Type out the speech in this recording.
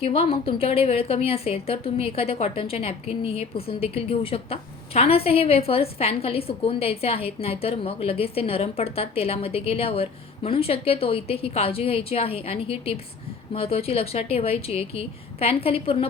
किंवा मग तुमच्याकडे वेळ कमी असेल तर तुम्ही एखाद्या कॉटनच्या नॅपकिननी हे पुसून देखील घेऊ शकता. छान असे हे वेफर्स फॅनखाली सुकवून द्यायचे आहेत, नाहीतर मग लगेच ते नरम पडतात तेलामध्ये गेल्यावर. म्हणून शक्यतो इथे ही काळजी घ्यायची आहे आणि ही टिप्स महत्त्वाची लक्षात ठेवायची आहे की फॅनखाली पूर्ण.